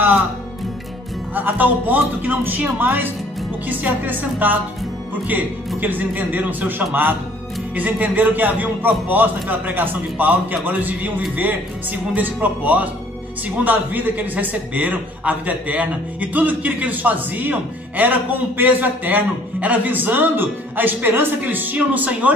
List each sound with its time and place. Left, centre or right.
1.3 s a man's voice: right
5.8 s a man's voice: right
8.2 s a man's voice: right